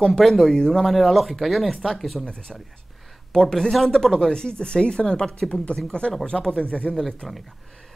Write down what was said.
Comprendo y de una manera lógica y honesta que son necesarias. Precisamente por lo que se hizo en el parche .50, por esa potenciación de electrónica.